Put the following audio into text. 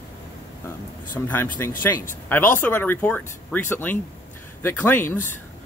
Sometimes things change. I've also read a report recently that claims